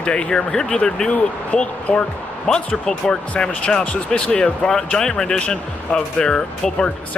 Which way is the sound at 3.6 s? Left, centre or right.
Left.